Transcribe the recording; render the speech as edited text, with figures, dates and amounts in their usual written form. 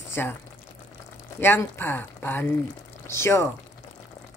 장, 양파 반 쇼.